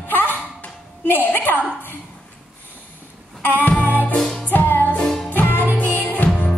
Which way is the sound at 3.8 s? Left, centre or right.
Left.